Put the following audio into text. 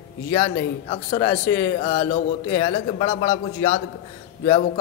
या नहीं। अक्सर ऐसे लोग होते हैं, हालांकि बड़ा बड़ा कुछ याद जो है वो।